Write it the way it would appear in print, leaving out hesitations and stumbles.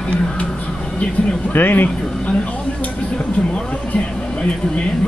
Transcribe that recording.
Get to know Janie. On an all-new episode tomorrow at 10, right after Man.